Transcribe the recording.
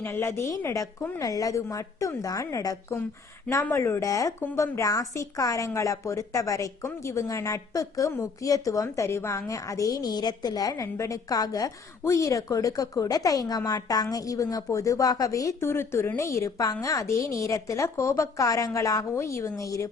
நல்லதே நடக்கும், நல்லது மட்டும்தான் நடக்கும். நம்மளோட கும்பம் ராசிக்காரங்களை பொறுத்த வரைக்கும் இவங்க நட்புக்கு முக்கியத்துவம் தருவாங்க. அதே நேரத்துல நண்பனுக்காக உயிரை கொடுக்க கூட தயங்க மாட்டாங்க. இவங்க பொதுவாகவே துரு துருன்னு இருப்பாங்க. அதே நேரத்துல கோபக்காரங்களாகவும் இவங்க இருப்பாங்க.